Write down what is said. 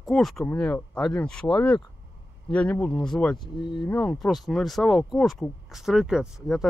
Кошка мне один человек, я не буду называть имен, просто нарисовал кошку Stray Cats. Я